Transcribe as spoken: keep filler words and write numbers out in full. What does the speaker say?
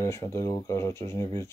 Świętego Łukasza Czyżniewicza.